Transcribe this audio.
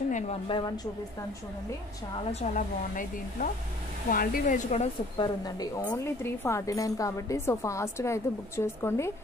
నేను one by one చూపిస్తాను చూడండి. చాలా చాలా బాగున్నాయి. దీంట్లో క్వాలిటీ వైజ్ కూడా సూపర్ ఉందండి. ఓన్లీ 349 కాబట్టి సో ఫాస్ట్గా అయితే బుక్ చేసుకోండి.